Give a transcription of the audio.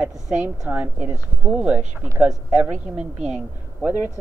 At the same time, it is foolish because every human being, whether it's a